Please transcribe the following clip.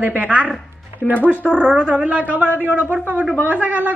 De pegar. Que me ha puesto horror otra vez la cámara. Digo, no, por favor, no me hagas sacar la